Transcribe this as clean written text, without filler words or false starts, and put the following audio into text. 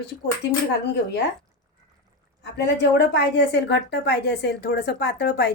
थोडीशी कोथिंबीर घालून घेऊया. आपल्याला जेवढं पाहिजे असेल, घट्ट पाहिजे असेल, थोडंसं पातळ पाहिजे.